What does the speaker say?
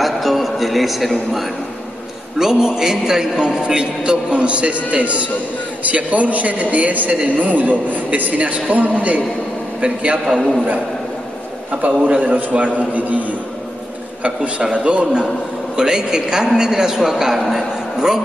Dell'essere umano. L'uomo entra in conflitto con se stesso, si accorge di essere nudo e si nasconde perché ha paura dello sguardo di Dio. Accusa la donna, colei che è carne della sua carne, rompe.